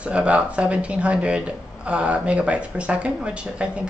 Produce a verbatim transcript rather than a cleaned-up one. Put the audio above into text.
About seventeen hundred uh, megabytes per second, which I think